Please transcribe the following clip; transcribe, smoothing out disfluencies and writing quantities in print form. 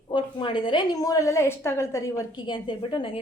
Work ಮಾಡಿದ್ದಾರೆ. ನಿಮ್ಮೂರಲ್ಲೆಲ್ಲ ಎಷ್ಟು ತಗೊಳ್ತಾರೆ ಈ ವರ್ಕಿಗೆ ಅಂತ ಹೇಳ್ಬಿಟ್ಟು ನನಗೆ.